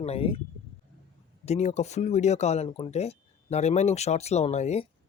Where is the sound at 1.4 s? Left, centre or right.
Left.